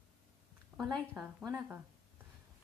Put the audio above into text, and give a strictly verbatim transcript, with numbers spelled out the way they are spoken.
Or later, whenever.